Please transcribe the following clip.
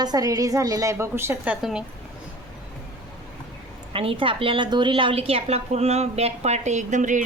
असा रेडी झालेला आहे, बघू शकता तुम्ही. आणि इथं आपल्याला दोरी लावली की आपला पूर्ण बॅक पार्ट एकदम रेडी.